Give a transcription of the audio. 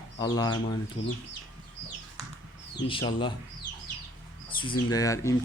Allah'a emanet olun. İnşallah sizin de eğer